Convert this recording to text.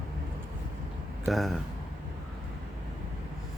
9